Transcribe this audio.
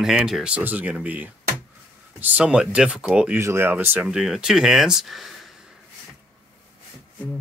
Hand here, so this is going to be somewhat difficult. Usually, obviously, I'm doing it with two hands.